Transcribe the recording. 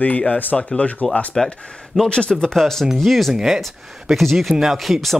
The psychological aspect, not just of the person using it, because you can now keep some